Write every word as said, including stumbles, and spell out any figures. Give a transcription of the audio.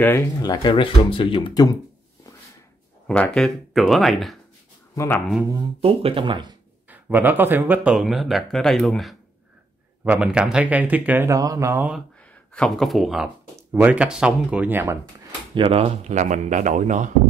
Kế là cái restroom sử dụng chung, và cái cửa này nè, nó nằm tuốt ở trong này, và nó có thêm vách tường nữa đặt ở đây luôn nè. Và mình cảm thấy cái thiết kế đó nó không có phù hợp với cách sống của nhà mình, do đó là mình đã đổi nó.